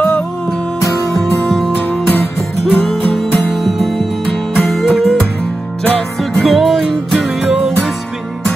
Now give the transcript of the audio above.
Toss a coin to your wispy.